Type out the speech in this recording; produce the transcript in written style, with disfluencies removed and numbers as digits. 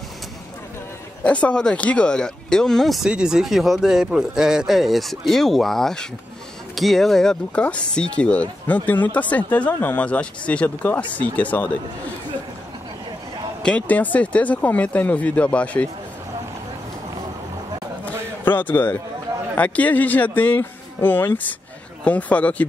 Essa roda aqui, galera, eu não sei dizer que roda é essa. Eu acho que ela é a do Classic, galera. Não tenho muita certeza não, mas eu acho que seja do Classic essa roda aí. Quem tem a certeza, comenta aí no vídeo abaixo aí. Pronto, galera. Aqui a gente já tem o Onix com o farol aqui.